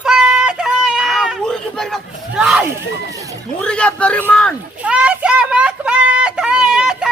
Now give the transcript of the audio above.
முருக பெருமான். டேய், முருக பெருமான்.